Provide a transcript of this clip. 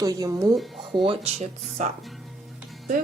Ему хочется. Це.